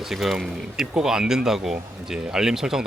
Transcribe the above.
지금 입고가 안 된다고 이제 알림 설정.